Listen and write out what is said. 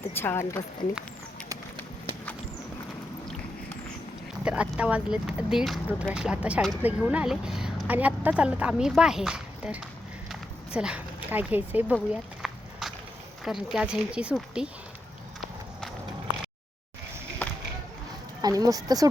छान रस्त्याने. तर आत्ता वाजलेत 1:30. रुद्राशला आता शाळेतनं घेऊन आले आणि आत्ता चालत आम्ही बाहेर. तर चला, काय घ्यायचं आहे बघूयात, कारण की आज ह्यांची सुट्टी आणि मस्त.